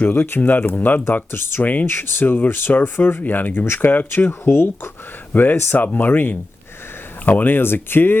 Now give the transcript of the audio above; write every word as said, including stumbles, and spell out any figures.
Kimlerdi bunlar? Doctor Strange, Silver Surfer yani Gümüş Kayakçı, Hulk ve Submarine. Ama ne yazık ki.